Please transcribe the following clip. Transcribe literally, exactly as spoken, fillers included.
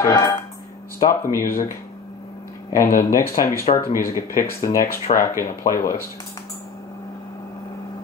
To stop the music, and the next time you start the music, it picks the next track in a playlist.